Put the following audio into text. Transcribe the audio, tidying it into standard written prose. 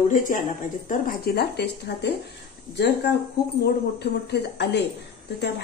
एवढेच यायला पाहिजे, तर भाजीला टेस्ट राहते. जर का खूप मोड मोठे मोठे आले तर त्या.